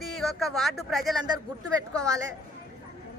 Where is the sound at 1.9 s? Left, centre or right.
Centre.